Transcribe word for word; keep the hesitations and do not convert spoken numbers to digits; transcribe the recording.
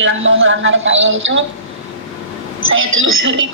Bilang mau ngelamar saya itu, saya telusuri.